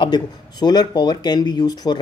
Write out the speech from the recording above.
अब देखो, solar power can be used for